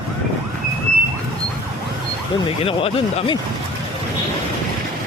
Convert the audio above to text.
Doon, may kinukuha doon, dami.